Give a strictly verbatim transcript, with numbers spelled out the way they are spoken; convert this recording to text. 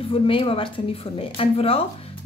Voor mij, wat werkt er niet voor mij? En vooral